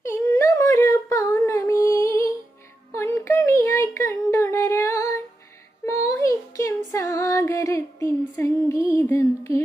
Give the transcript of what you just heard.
ഇന്നുമൊരു പൗർണമി പൊൻകണിയായി കണ്ടുണരാൻ മോഹിക്കും സാഗരത്തിൻ സംഗീതം.